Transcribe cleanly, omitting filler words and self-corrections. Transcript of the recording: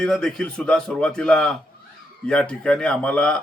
देखील सुद्धा सुरुवातीला या ठिकाणी आम्हाला.